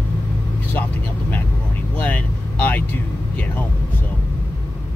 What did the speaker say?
Softening up the macaroni when I do get home. So.